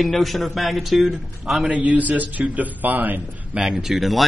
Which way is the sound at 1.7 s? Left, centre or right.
Right.